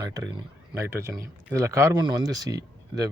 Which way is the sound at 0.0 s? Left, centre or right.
Centre.